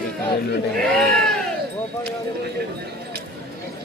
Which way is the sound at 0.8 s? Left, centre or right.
Centre.